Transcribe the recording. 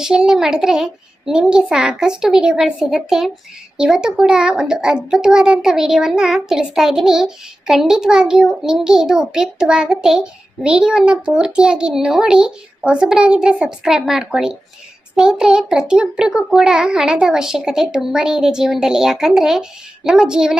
ಪರಿಶೀಲನೆ ಮಾಡಿದ್ರೆ ನಿಮಗೆ ಸಾಕಷ್ಟು ವಿಡಿಯೋಗಳು ಸಿಗುತ್ತೆ. ಇವತ್ತು ಕೂಡ ಒಂದು ಅದ್ಭುತವಾದಂಥ ವಿಡಿಯೋವನ್ನು ತಿಳಿಸ್ತಾ ಇದ್ದೀನಿ. ಖಂಡಿತವಾಗಿಯೂ ನಿಮಗೆ ಇದು ಉಪಯುಕ್ತವಾಗುತ್ತೆ. ವಿಡಿಯೋವನ್ನು ಪೂರ್ತಿಯಾಗಿ ನೋಡಿ, ಹೊಸಬರಾಗಿದ್ದರೆ ಸಬ್ಸ್ಕ್ರೈಬ್ ಮಾಡ್ಕೊಳ್ಳಿ. ಸ್ನೇಹಿತರೆ, ಪ್ರತಿಯೊಬ್ಬರಿಗೂ ಕೂಡ ಹಣದ ಅವಶ್ಯಕತೆ ತುಂಬಾನೇ ಇದೆ ಜೀವನದಲ್ಲಿ. ಯಾಕಂದರೆ ನಮ್ಮ ಜೀವನ.